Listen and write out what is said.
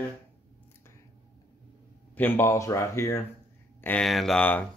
Pinball's right here. And